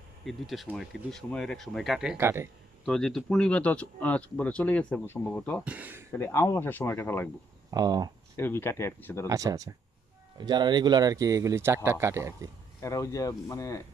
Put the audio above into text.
এই দুইটা সময় কি দুই সময়ের এক সময় কাটে। কাটে। তো যেহেতু পূর্ণিমা তো বলে চলে গেছে সম্ভবত, তাহলে অমাবস্যার সময় কাটা লাগবে। ও, এভাবেই কাটে আর কি সাধারণত। আচ্ছা আচ্ছা, যারা রেগুলার আর কি এগুলি চাক টাক কাটে আর কি। এরা ওই যে মানে।